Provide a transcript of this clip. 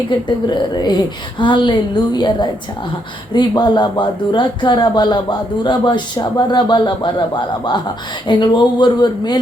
கட்டுகிறவரே. ஹல்லேலூயா ராஜா. ரிபாலபா துரக்கரபலபா துரபா ஷபரபலபரபலபா. எங்கள் ஒவ்வொருவர் மேல்.